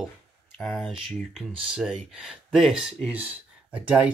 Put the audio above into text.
As you can see, this is a day.